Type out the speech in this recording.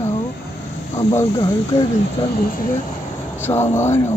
हो। अब घर के भीतर घुस गए, सामान।